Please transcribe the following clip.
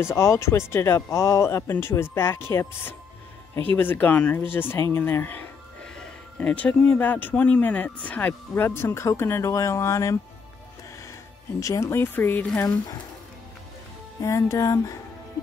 Was all twisted up, all up into his back hips. And he was a goner. He was just hanging there. And it took me about 20 minutes. I rubbed some coconut oil on him and gently freed him. And